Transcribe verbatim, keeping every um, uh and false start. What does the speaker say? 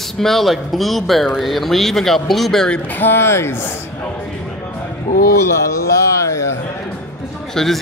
Smell like blueberry, and we even got blueberry pies. Ooh la la. Should I just